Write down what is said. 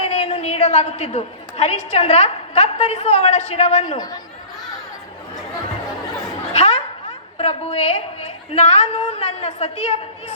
ನೀಡಲಾಗುತ್ತಿದ್ದು. ಹರಿಶ್ಚಂದ್ರ, ಕತ್ತರಿಸು ಅವಳ ಶಿರವನ್ನು. ಹ ಪ್ರಭುವೇ, ನಾನು ನನ್ನ ಸತಿಯ.